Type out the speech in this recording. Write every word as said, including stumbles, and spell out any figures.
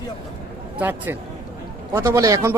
চাচ্ছেন। কত বলে এখন?